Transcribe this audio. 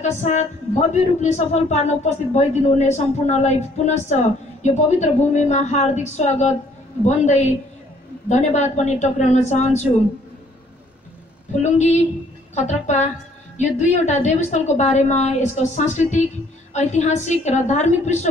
साथ भव्य रूपले सफल पार्न उपस्थित भइदिनुहुने सम्पूर्णलाई पुनश्च यो पवित्र भूमिमा हार्दिक स्वागत भन्दै धन्यवाद पनि टक्राउन चाहन्छु। फुलुङ्गी, खत्रक्पा यो दुईवटा देवस्थलको बारेमा यसको सांस्कृतिक, ऐतिहासिक र धार्मिक पृष्ठ।